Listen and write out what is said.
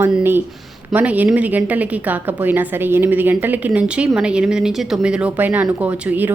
మనం 8 గంటలకి కాకపోయినా సరే 8 గంటలకి నుంచి మనం 8 నుంచి 9 లోపైనా అనుకోవచ్చు. ఈ